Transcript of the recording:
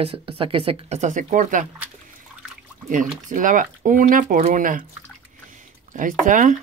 Hasta se corta. Miren, se lava una por una. Ahí está.